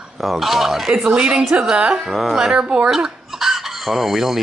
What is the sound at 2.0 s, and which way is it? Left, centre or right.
Speech, centre.